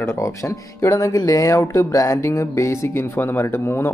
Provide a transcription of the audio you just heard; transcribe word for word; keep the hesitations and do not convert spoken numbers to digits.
ഒരു ഓപ്ഷൻ. ഇവിടെ നിങ്ങൾക്ക് ലേ out, branding, basic info എന്ന് പറഞ്ഞിട്ട് മൂന്ന്.